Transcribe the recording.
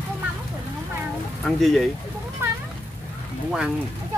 Có mắm thì không ăn. Ăn chi vậy? Bún mắm. Không ăn.